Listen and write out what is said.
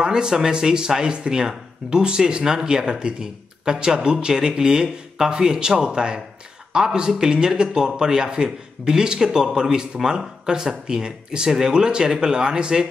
पुराने समय से ही शाही स्त्रियां दूध से स्नान किया करती थीं। कच्चा दूध चेहरे के लिए काफी अच्छा होता है। आप इसे क्लींजर के तौर पर या फिर ब्लीच के तौर पर भी इस्तेमाल कर सकती हैं। इसे रेगुलर चेहरे पर लगाने से